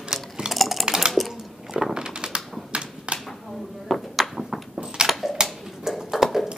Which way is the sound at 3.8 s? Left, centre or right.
Centre.